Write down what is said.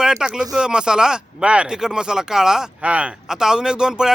टाकलं तर मसाला. तिखट मसाला काळा. आता अजून एक दोन पळ्या.